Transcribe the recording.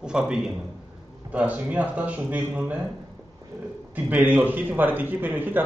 Πού θα πήγαινε. Τα σημεία αυτά σου δείχνουν την περιοχή, τη βαρυτική περιοχή.